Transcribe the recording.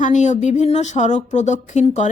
স্থানীয় বিভিন্ন সড়ক প্রদক্ষিণ করে।